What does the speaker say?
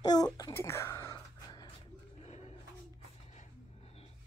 Oh,